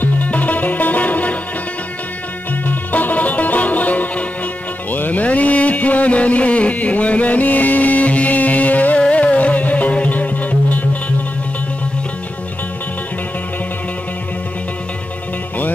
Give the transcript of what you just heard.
ومنيك ومنيك ومنيك.